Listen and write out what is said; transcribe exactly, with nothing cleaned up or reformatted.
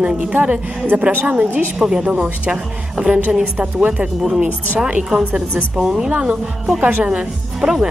Gitary zapraszamy dziś po wiadomościach. Wręczenie statuetek burmistrza i koncert zespołu Milano pokażemy w programie.